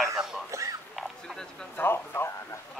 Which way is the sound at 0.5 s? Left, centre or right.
Right.